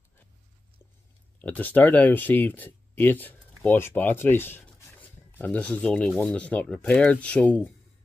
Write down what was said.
At the start I received 8 Bosch batteries, and this is the only one that's not repaired, so.